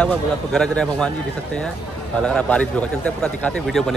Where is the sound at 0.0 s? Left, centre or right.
Centre.